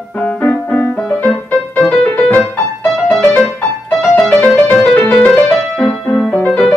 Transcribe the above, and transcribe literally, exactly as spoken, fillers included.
(no speech)